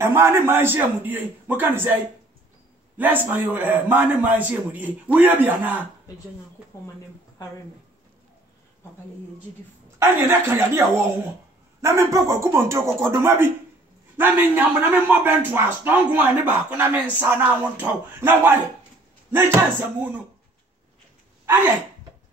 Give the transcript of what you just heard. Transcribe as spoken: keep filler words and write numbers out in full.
Ɛmaa ne mmaa nhyiamudie yi, moka ne sɛ lesbian yɛ ɛɛ mmaa ne mmaa nhyiamudie yi, woyɛ bi anaa? Agya Nyankopɔn ma ne mpare me. Papa, yɛyɛ agyidifoɔ. Ɛneɛ na ka yadeɛ a ɛwɔ ho na mempɛ Kwaku Bonto kɔkɔdoma bi na menyam na memmɔ bɛntoa strong one ne baako na mensa na ahontɔw na wale na gya nsamu no ɛdeɛ.